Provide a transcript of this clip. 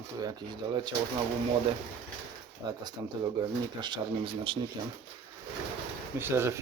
Tu jakiś doleciał znowu młody, ale to z tamtego gołębnika z czarnym znacznikiem. Myślę, że